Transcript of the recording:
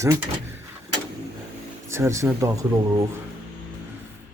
İçərisinə daxil oluruq.